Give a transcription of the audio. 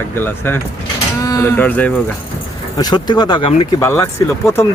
এক গ্লাস, হ্যাঁ, তাহলে ডর যাইব গা। সত্যি কথা, আপনি কি ভাল লাগছিল প্রথম?